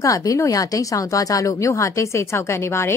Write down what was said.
ကဘေးလွတ်ရာတိမ်းရှောင်သွားကြလို့မြို့ဟာတိတ်ဆိတ်ခြောက်ကပ်နေပါတယ်။